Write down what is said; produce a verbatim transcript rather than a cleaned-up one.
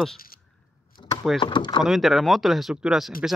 Pues cuando hay un terremoto las estructuras empiezan